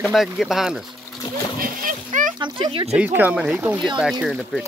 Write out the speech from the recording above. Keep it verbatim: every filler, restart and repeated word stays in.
Come back and get behind us. I'm too, you're too He's coming. He's gonna get back here in the picture.